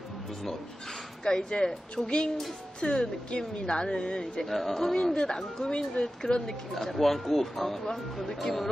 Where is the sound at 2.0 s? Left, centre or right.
Centre.